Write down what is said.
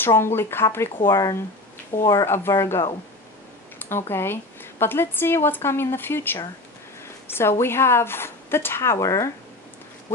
Strongly Capricorn or a Virgo. Okay, but let's see what's coming in the future. So we have the Tower.